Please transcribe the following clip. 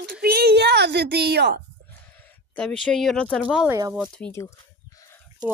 Привязывает ее. Там еще ее разорвало, я вот видел.